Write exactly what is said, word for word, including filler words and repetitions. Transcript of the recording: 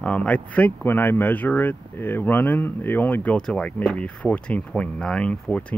Um, I think when I measure it, it running, it only go to like maybe fourteen point nine, fourteen.